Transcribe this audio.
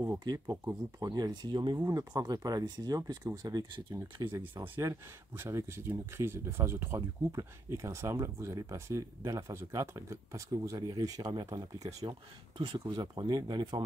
Provoquer pour que vous preniez la décision. Mais vous ne prendrez pas la décision puisque vous savez que c'est une crise existentielle, vous savez que c'est une crise de phase 3 du couple et qu'ensemble, vous allez passer dans la phase 4 parce que vous allez réussir à mettre en application tout ce que vous apprenez dans les formations.